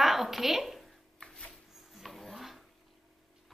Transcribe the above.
Okay. So.